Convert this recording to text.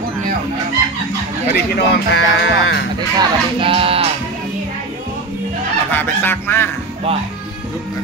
สวัสดีพี่น้องค่ะ สวัสดีค่ะ สวัสดีค่ะ เอาผ้าไปซักมา บ่